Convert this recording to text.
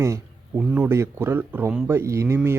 உன்னுடைய குரல் ரொம்ப இனிமையாக.